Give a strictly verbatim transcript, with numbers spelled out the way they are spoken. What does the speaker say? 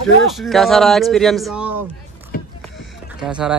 कैसा रहा एक्सपीरियंस? कैसा रहा?